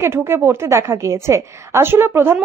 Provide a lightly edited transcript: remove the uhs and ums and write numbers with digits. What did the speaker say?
ঢুকে পড়তে দেখা গিয়েছে। আসলে প্রধানমন্ত্রী।